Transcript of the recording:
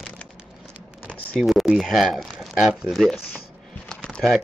Let's see what we have after this. Pack.